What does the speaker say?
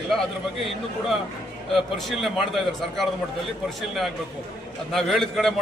ಇಲ್ಲ, ಅದ್ರ ಬಗ್ಗೆ ಇನ್ನೂ ಕೂಡ ಪರಿಶೀಲನೆ ಮಾಡ್ತಾ ಇದ್ದಾರೆ. ಸರ್ಕಾರದ ಮಟ್ಟದಲ್ಲಿ ಪರಿಶೀಲನೆ ಆಗಬೇಕು. ಅದು ನಾವು ಹೇಳಿದ ಕಡೆ.